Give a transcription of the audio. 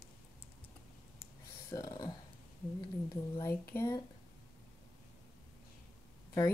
So I really do like it. Very